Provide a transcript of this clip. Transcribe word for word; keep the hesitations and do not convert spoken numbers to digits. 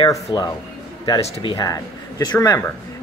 Airflow that is to be had. Just remember,